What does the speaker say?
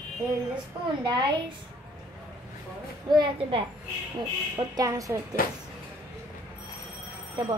Here's the spoon, guys. Look at the back. What dinosaur is this? The